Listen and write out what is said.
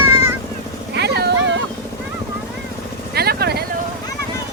Hello hello করো, hello.